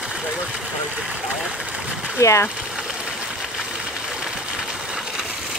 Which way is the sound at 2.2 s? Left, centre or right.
Left.